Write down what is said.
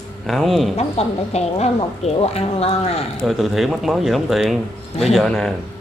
Không. Đóng công từ thiện á, 1 triệu ăn ngon à. Rồi từ thiện mắc mới gì đóng tiền. Bây giờ nè.